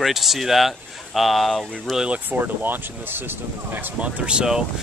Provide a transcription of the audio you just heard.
Great to see that. We really look forward to launching this system in the next month or so.